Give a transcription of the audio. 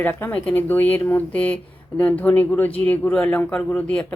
রাখলাম। এখানে দইয়ের মধ্যে ধনে গুঁড়ো, জিরে গুঁড়ো আর লঙ্কার গুঁড়ো দিয়ে একটা